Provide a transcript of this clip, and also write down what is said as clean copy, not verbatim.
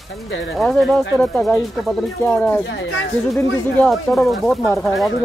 ऐसे नाचता रहता है गाइस, इसको पता नहीं क्या रहा है। किसी दिन किसी के हाथ चढ़ो तो बहुत मार खाएगा। अभी।